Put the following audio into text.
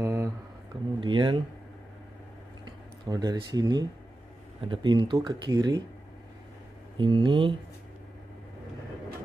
Kemudian kalau dari sini ada pintu ke kiri. Ini.